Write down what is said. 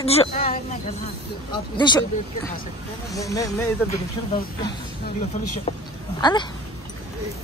འདི་ཤོག། मैं इधर बैठूं। ཨ་ལེ།